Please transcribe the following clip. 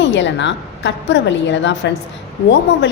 இலைனா கற்பூரவள்ளி இலை தான் ஃப்ரெண்ட்ஸ். ஓமவல்லி.